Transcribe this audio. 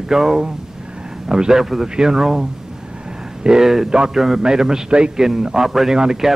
Ago. I was there for the funeral. The doctor made a mistake in operating on the.